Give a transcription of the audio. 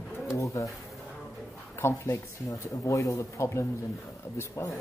All the conflicts, to avoid all the problems of this world.